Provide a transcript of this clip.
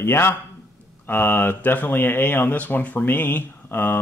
Yeah, definitely an A on this one for me.